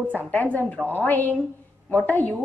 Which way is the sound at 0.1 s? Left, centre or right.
Centre.